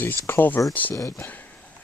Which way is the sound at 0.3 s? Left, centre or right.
Left.